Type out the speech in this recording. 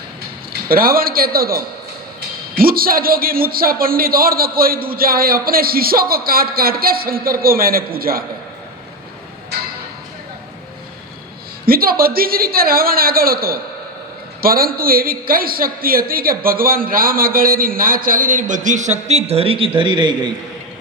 રાવણ કહેતો હતો, મુત્સા જોગી મુત્સા પંડિત और ન કોઈ દૂજા હૈ, અપને શીશો કો કાટ કાટ કે શંકર કો મેને પૂજા હૈ. મિત્રો, બધી જ રીતે રાવણ આગળ હતો, પરંતુ એવી કઈ શક્તિ હતી કે ભગવાન રામ આગળ એની ના ચાલીને એની બધી શક્તિ ધરી કી ધરી રહી ગઈ.